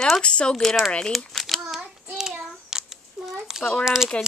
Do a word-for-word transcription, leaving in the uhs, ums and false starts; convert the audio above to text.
That looks so good already. But we're gonna make a